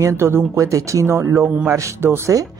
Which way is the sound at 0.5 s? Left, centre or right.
Right.